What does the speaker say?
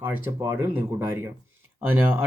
കാഴ്ചപ്പാടുകൾ നിങ്ങൾക്കുണ്ടായിരിക്കണം. അതിന്.